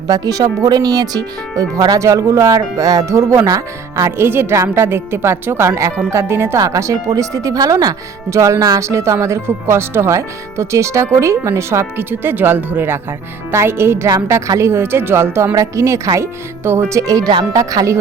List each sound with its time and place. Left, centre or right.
0.1 s speech: right
6.6 s speech: right
8.3 s speech: right
8.8 s speech: right
12.2 s speech: right
14.1 s speech: right
15.5 s speech: right
16.6 s speech: right
17.0 s speech: right